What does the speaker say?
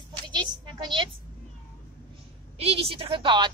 Powiedzieć na koniec? Lili się trochę bała.